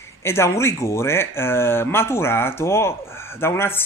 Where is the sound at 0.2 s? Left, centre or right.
Centre.